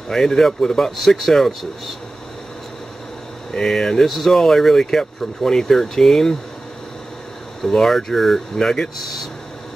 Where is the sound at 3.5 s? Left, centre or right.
Centre.